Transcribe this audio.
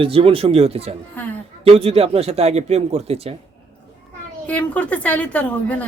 জীবন সঙ্গী হতে চান? হ্যাঁ। কেউ যদি আপনার সাথে আগে প্রেম করতে চায়? প্রেম করতে চাইলে তো আর হবে না।